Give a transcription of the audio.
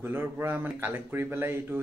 গুগলৰ পৰা মানে কালেক্ট কৰি পেলাই এইটো।